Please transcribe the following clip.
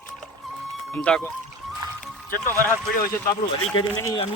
સમજા કો કેટલો વરસાદ પડ્યો છે તો આપણું હરી કર્યું નહીં. અમે.